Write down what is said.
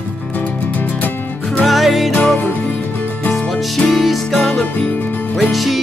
Crying over me is what she's gonna be when she.